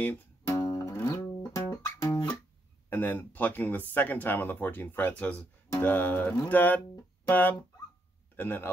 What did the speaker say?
And then plucking the second time on the 14th fret, so it's da, da, ba, and then a